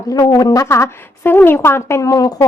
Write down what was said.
รูนนะคะ ซึ่งมีความเป็นมงค